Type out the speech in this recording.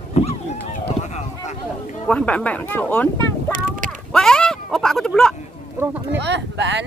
Wah, empek-empek suun. Wah, opak aku ceblok. Urung sak menit. Mbak.